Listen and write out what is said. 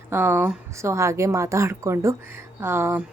So ಹಾಗೆ ಮಾತಾಡಿಕೊಂಡು.